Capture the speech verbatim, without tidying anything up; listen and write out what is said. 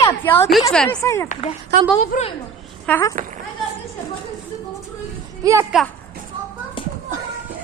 Yap ya. Lütfen. Sen yap bir de. Tamam, Baba Pro'yu mu? Hı hı. Hadi arkadaşlar, bakın size Baba Pro'yu göstereyim. Bir dakika.